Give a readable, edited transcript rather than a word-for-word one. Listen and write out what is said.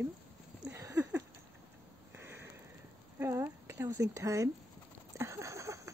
Ja, closing time.